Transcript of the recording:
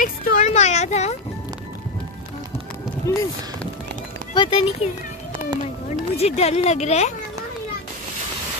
एक स्टॉर्म आया था, पता नहीं कि, oh my God, मुझे डर लग रहा है।